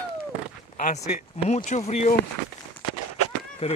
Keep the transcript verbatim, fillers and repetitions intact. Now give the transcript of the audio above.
Hace mucho frío, pero